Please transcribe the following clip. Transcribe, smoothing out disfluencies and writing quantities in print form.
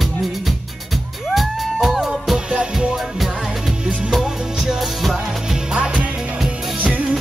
Me. Oh, but that one night is more than just right. I didn't need you.